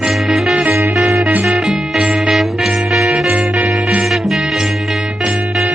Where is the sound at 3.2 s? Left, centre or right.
Right.